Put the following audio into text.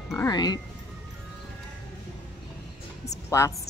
All right. It's plastic.